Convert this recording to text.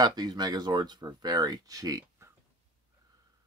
Got these Megazords for very cheap.